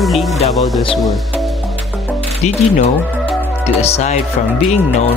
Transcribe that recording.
Davao del Sur. Did you know that aside from being known